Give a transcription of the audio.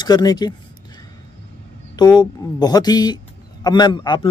करने के। तो बहुत ही अब मैं आप।